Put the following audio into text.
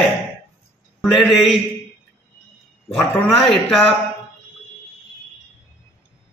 এই ঘটনা এটা।